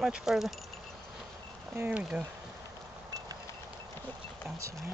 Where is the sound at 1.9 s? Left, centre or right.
Centre.